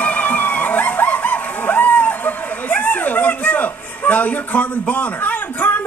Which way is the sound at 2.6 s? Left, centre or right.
Left.